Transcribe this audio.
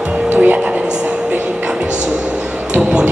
To ya ta danisa, breaking kamilsu to.